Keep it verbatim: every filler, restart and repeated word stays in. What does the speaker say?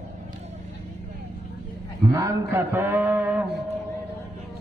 Mangkato.